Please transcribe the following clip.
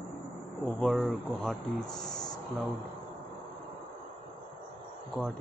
Over Guwahati's cloud. Guwahati.